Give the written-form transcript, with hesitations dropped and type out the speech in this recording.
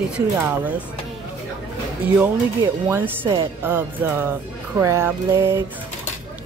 $2. You only get one set of the crab legs.